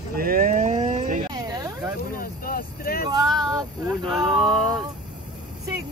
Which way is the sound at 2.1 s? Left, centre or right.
Left.